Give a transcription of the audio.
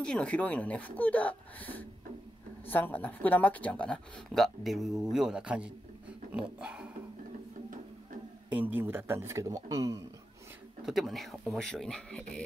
時のヒロインのね、福田さんかな、福田麻貴ちゃんかなが出るような感じのエンディングだったんですけども、うん。とてもね、面白いね、